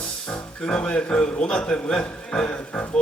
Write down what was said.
그놈의 그 로나 때문에 예, 뭐.